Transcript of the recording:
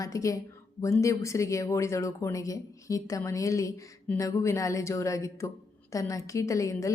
ಮಾತಿಗೆ ಒಂದೇ ಉಸಿರಿಗೆ ಓಡಿದಳು ಕೋಣೆಗೆ. ಇತ್ತ ಮನೆಯಲ್ಲಿ ನಗುವಿನ ಅಲೆ ಜೋರಾಗಿತ್ತು. ತನ್ನ ಕೀಟಲೆಯಿಂದಲೇ.